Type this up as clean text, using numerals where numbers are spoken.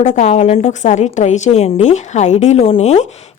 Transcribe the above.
కూడా కావాలంటే ఒకసారి ట్రై చేయండి. ఐడిలోనే.